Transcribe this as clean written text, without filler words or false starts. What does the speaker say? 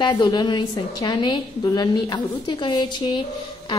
દોલનોની સંખ્યાને દોલનની આવૃત્તિ કહે છે.